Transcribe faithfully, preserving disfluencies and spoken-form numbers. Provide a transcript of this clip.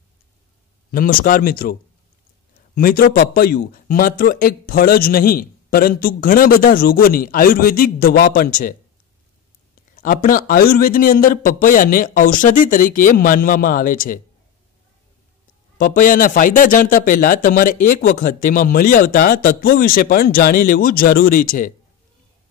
નમસ્કાર મિત્રો. મિત્રો, પપૈયું માત્ર એક ફળ જ નહીં, પરંતુ ઘણા બધા રોગોની આયુર્વેદિક દવા પણ છે. આપણા આયુર્વેદની અંદર પપૈયાને ઔષધિ તરીકે માનવામાં આવે છે. પપૈયાના ફાયદા જાણતા પહેલા તમારે એક વખત તેમાં મળી આવતા તત્વો વિશે પણ જાણી લેવું જરૂરી છે.